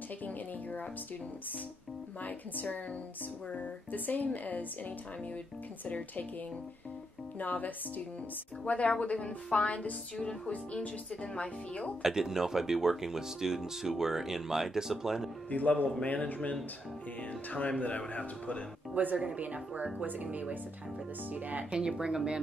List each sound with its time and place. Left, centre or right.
0.2 s speech: left
2.2 s speech: left
7.3 s speech: left
8.6 s a woman's voice: left
10.1 s a woman's voice: left
12.0 s speech: centre
15.5 s speech: left
19.2 s speech: right
21.6 s speech: centre